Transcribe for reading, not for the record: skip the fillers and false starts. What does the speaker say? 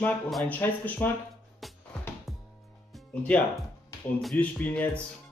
Und einen Scheißgeschmack. Und ja, und wir spielen jetzt.